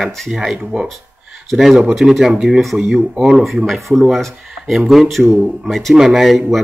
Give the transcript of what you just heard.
And see how it works. So that is the opportunity I'm giving for you, all of you, my followers. I am going to, my team and I, we are